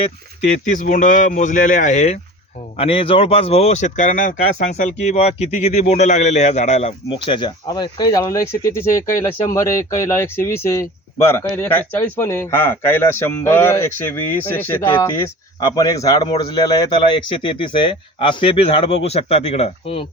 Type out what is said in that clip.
33 बोंड मोजलेले आहे. हो. आणि जवळपास भाऊ, शेतकऱ्यांना काय सांगसाल की बा किती किती बोंड लागलेले ह्या झाडाला मोक्षाच्या? आता काही झाडाला 133 आहे, काहीला 100 आहे, काहीला 120 आहे, काहीला 140 पण आहे. हा, काहीला 100, 120, 133. आपण एक झाड मोजलेलं आहे, त्याला 133 आहे. आज ते बी झाड बघू शकता तिकडं.